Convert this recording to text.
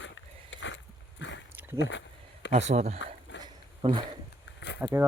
ठीक आहे, असो आता पण.